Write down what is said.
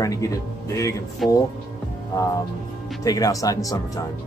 Trying to get it big and full. Take it outside in the summertime.